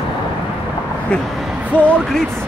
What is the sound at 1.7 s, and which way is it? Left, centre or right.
Speech, left.